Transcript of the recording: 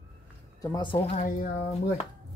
Cho mã số 20.